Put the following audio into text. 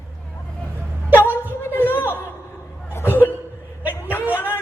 ระวังชีวิตนะลูก คุณ เฮ้ยจับตัวเลย